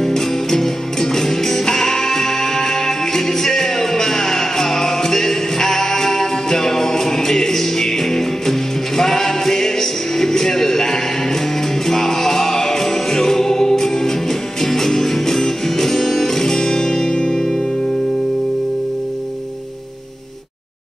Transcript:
I could tell my heart that I don't miss you. My lips could tell a lie, my heart would know.